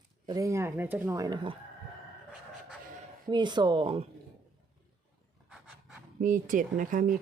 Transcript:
จะได้ยากในจักหน่อยนะคะ มี2มี7นะคะ มี